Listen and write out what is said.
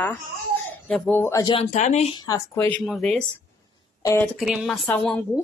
Já vou adiantar, né, as coisas de uma vez. Tô querendo amassar um angu.